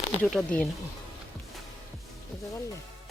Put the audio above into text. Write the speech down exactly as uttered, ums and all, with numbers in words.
পুজোটা দিয়ে নেবো, বুঝতে পারলে?